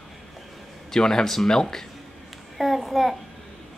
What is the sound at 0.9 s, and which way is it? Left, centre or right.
Speech, centre.